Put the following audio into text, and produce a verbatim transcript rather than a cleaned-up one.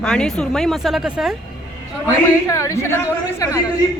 आणि सुरमई मसाला कसा आहे? सुरमई अडीचशेला दोन पीस येणार.